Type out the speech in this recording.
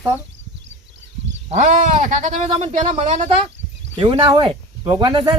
હા કાકા, તમે તો અમને પેલા મળ્યા નતા. એવું ના હોય, ભગવાન છે.